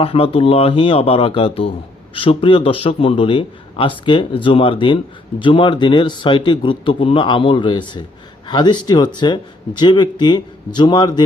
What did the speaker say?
রহমতুল্লাহি আবারাকাতুহ। সুপ্রিয় দর্শক মণ্ডলী, আজকে জুমার দিন। জুমার দিনের 6টি গুরুত্বপূর্ণ আমল রয়েছে। হাদিসটি হচ্ছে, যে ব্যক্তি জুমার দিন।